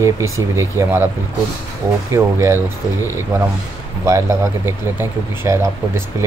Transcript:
ये पीसीबी देखिए हमारा बिल्कुल ओके हो गया है दोस्तों। ये एक बार हम वायर लगा के देख लेते हैं, क्योंकि शायद आपको डिस्प्ले।